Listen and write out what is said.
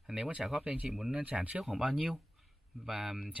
Nếu mà trả góp thì anh chị muốn trả trước khoảng bao nhiêu và